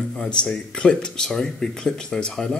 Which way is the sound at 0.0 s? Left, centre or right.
Centre.